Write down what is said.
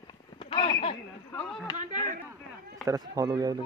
इस तरह से फॉल हो गया।